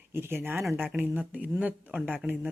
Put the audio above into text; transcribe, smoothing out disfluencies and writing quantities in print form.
ഇരിക്കുക. ഞാൻ ഉണ്ടാക്കണ ഇന്ന് ഉണ്ടാക്കണ.